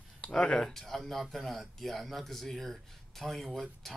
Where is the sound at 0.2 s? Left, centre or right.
Centre.